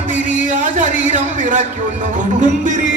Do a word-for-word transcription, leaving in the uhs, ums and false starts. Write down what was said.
തിരിയാ ശരീരം വിറയ്ക്കുന്നു. കണ്ണും.